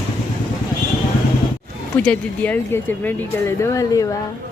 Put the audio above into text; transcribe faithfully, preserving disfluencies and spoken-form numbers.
પૂજા દીદી આવી ગયા છે મેડિકલે દવા લેવા.